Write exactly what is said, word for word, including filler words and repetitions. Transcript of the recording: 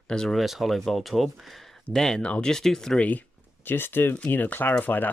There's a reverse holo Voltorb. Then I'll just do three, just to, you know, clarify that.